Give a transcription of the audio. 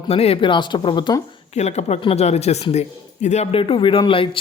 AP రాష్ట్ర ప్రభుత్వం కీలక ప్రకటన జారీ చేసింది. ఇదే అప్డేటు. వీడియోని లైక్.